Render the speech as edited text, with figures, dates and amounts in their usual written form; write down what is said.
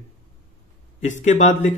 इसके बाद लिख।